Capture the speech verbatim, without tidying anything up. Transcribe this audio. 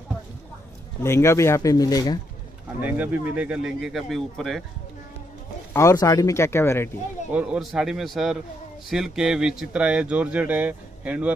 लहंगा भी यहाँ पे मिलेगा? हाँ, लहंगा भी मिलेगा, लहंगे का भी ऊपर है। और साड़ी में क्या क्या वैरायटी है? और और साड़ी में सर सिल्क है, विचित्रा है, जॉर्जेट है, हैंडवर्क।